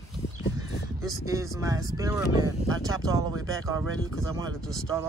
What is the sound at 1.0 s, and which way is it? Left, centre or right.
Speech, centre.